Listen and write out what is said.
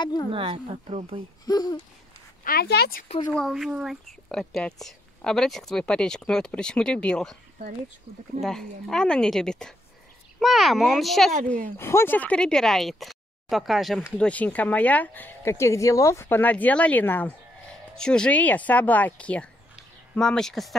На, попробуй. Опять пробовать. Опять. А братик твой поречку, ну, это причем любил. Поречку, так да. Она не любит. Мама, он сейчас перебирает. Покажем, доченька моя, каких делов понаделали нам чужие собаки. Мамочка.